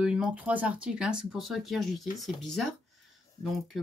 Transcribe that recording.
Il manque 3 articles, hein, c'est pour ça qu'hier je disais, c'est bizarre. Donc,